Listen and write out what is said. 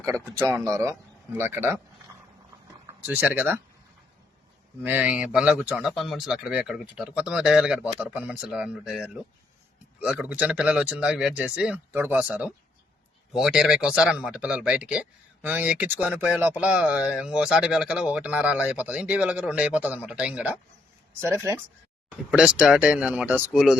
అక్కడ కూర్చో ఉన్నారు. మళ్ళీ అక్కడ చూశారు కదా, మేము బండ్లో కూర్చోండా, పని మనుషులు అక్కడ పోయి అక్కడ కూర్చుంటారు. కొంతమంది డ్రైవర్లు కూడా పోతారు, పని మనుషులు డ్రైవర్లు అక్కడ కూర్చొని పిల్లలు వచ్చిన దాకా వెయిట్ చేసి తోడుకొస్తారు. 1:20కి వస్తారు అనమాట పిల్లలు బయటికి. ఎక్కించుకొని పోయే లోపల ఇంకోసారి వేళకల్లా 1:30 అలా అయిపోతుంది. ఇంటి వేళకి 2 అయిపోతుంది అనమాట టైం కూడా. సరే ఫ్రెండ్స్, ఇప్పుడే స్టార్ట్ అయింది అనమాట స్కూల్.